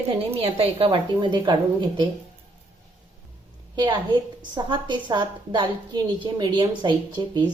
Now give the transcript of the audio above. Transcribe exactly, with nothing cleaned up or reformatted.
धने मी आता एका वाटीमध्ये काढून घेते. हे आहेत सहा ते सात दालचिनीचे मीडियम साईजचे पीस.